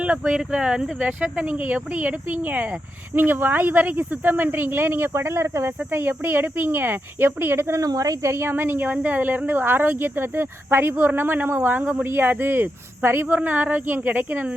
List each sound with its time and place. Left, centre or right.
0.3 s speech: centre; by 5.7 s right
5.9 s speech: right
7.8 s speech: right
8.2 s speech: right
13.3 s speech: right